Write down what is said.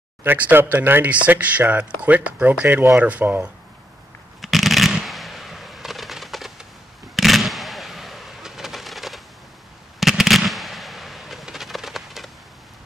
Next up, the 96 shot, quick brocade waterfall.